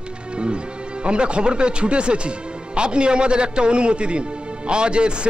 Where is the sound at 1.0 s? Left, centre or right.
Right.